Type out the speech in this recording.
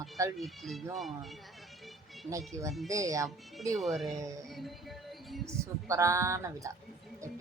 மக்கள் வீட்லேயும் இன்னைக்கு வந்து அப்படி ஒரு சூப்பரான விழா.